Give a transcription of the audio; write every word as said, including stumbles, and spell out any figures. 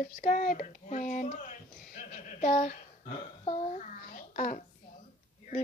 Subscribe and the um.